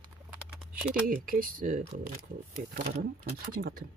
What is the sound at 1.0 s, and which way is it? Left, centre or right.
Speech, right.